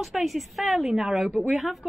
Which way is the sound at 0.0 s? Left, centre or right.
Centre.